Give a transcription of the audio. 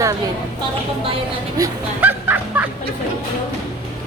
Namin. Para pambayad natin pagkain.